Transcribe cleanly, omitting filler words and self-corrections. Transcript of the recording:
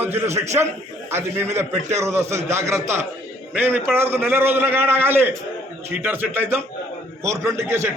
10 section అది మీ మీద పెట్టే రోజు వస్తుంది, జాగ్రత్త. మేము ఇప్పటివరకు నెల రోజులుగా ఆగాలి. చీటర్ సెట్ అవుతాం, 420 కేసు.